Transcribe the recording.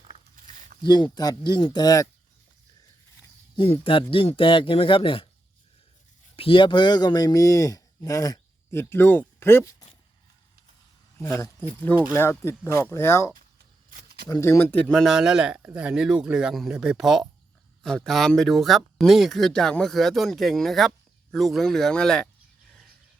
ยิ่งตัดยิ่งแตก ยิ่งตัดยิ่งแตกเห็นไหมครับเนี่ย เพียเพอก็ไม่มีนะติดลูกพรึบ นะติดลูกแล้วติดดอกแล้ว ความจริงมันติดมานานแล้วแหละ แต่อันนี้ลูกเหลืองเดี๋ยวไปเพาะ เอาตามไปดูครับ นี่คือจากมะเขือต้นเก่งนะครับ ลูกเหลืองๆนั่นแหละ